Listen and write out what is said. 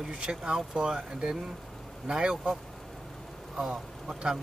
You check out for and then 9 o'clock or what time?